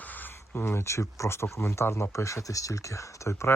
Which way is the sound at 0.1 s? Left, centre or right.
Left.